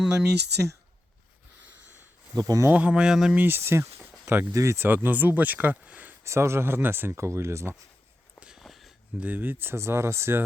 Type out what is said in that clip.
На місці. Допомога моя на місці. Так, дивіться, однозубочка, вся вже гарнесенько вилізла. Дивіться, зараз я.